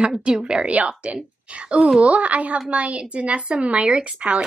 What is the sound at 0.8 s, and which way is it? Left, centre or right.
A woman's voice, right.